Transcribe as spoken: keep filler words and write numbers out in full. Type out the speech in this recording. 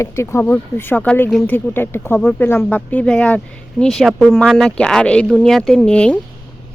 একটি খবর, সকালে ঘুম থেকে উঠে একটা খবর পেলাম, বাপ্পি ভাই আর নিশাপুর মা নাকি আর এই দুনিয়াতে নেই।